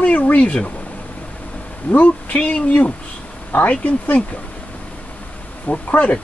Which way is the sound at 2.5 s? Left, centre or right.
Left.